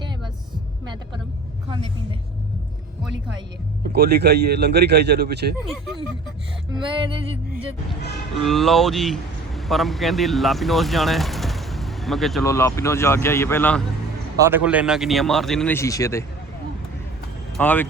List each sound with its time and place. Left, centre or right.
1.7 s a woman's voice: centre
3.8 s a man's voice: right
5.5 s speech: centre
6.7 s a woman's voice: centre
8.4 s speech: centre
14.3 s speech: centre
17.6 s speech: centre